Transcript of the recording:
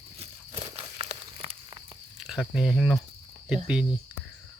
คักแน่แฮงเนาะเฮ็ดปีนี้